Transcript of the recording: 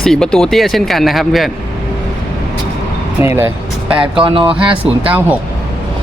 4ประตูเตี้ยเช่นกันนะครับเพื่อน นี่เลย 8กน5096